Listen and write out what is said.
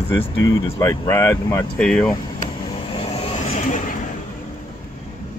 This dude is like riding my tail.